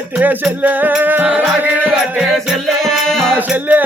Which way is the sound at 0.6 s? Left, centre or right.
Right.